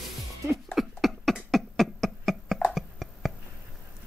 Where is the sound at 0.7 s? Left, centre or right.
Centre.